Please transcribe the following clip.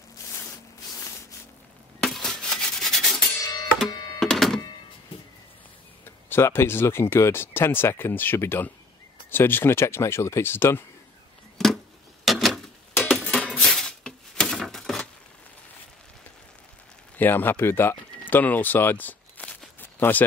So that pizza's looking good. 10 seconds should be done. So just going to check to make sure the pizza's done. Yeah, I'm happy with that. Done on all sides. Nice.